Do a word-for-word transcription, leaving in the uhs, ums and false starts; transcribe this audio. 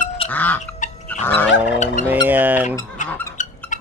Oh, man.